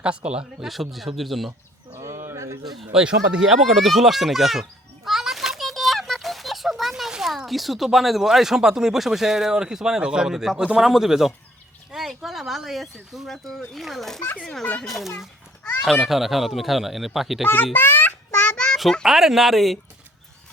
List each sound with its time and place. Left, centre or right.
0.0 s speech: centre
0.7 s speech: centre
2.0 s a sound: right
2.6 s speech: centre
3.0 s speech: centre
3.6 s speech: centre
5.0 s a sound: centre
10.0 s speech: centre
17.5 s a child's voice: left
18.5 s a sound: centre
18.8 s a child's voice: centre
19.0 s speech: centre